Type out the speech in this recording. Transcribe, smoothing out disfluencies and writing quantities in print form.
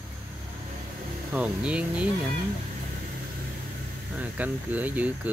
Hồn nhiên nhí nhảnh, canh cửa giữ cửa.